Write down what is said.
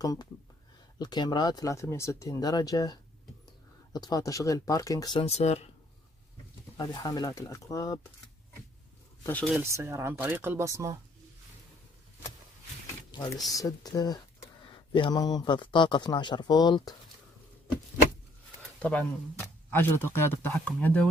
الكاميرات 360 درجة، إطفاء تشغيل parking sensor، هذه حاملات الأكواب، تشغيل السيارة عن طريق البصمة. وهذه السدة فيها منفذ طاقة 12 فولت. طبعا عجلة القيادة بتحكم يدوي.